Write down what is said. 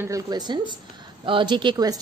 General questions, GK questions.